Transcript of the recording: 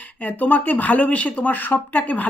তোমাকে ভালোবেসে তোমার সবটাকে ভালো।